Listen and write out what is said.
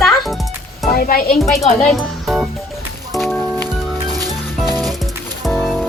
ไปไปเองไปก่อนเลย